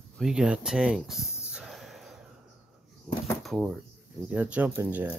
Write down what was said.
We got tanks. Support. We got jumping jacks.